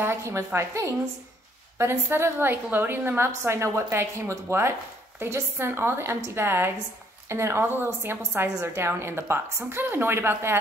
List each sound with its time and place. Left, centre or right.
0.0 s a woman's voice: right